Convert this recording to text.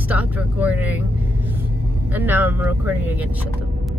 Stopped recording, and now I'm recording again. Shut the.